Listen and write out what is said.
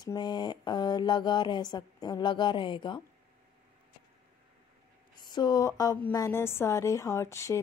में लगा रहेगा। सो अब मैंने सारे हार्ट शेप।